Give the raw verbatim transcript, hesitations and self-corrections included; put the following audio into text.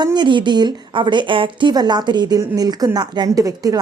രീതിയിൽ അവിടെ ആക്റ്റീവ് അല്ലാത്ത രീതിയിൽ നിൽക്കുന്ന രണ്ട് വ്യക്തികളാണ്.